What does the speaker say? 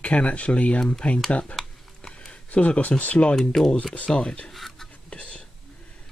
Can actually paint up. It's also got some sliding doors at the side. Just